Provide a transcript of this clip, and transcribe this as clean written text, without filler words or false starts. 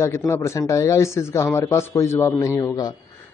कितना परसेंट आएगा, इस चीज़ का हमारे पास कोई जवाब नहीं होगा।